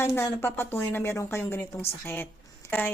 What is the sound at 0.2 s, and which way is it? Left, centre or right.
A woman's voice, left.